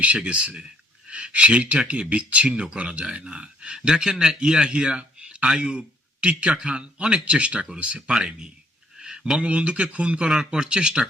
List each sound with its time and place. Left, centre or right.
0.3 s a man's voice: right
9.0 s a sound: centre
9.4 s a man's voice: right
10.3 s speech: centre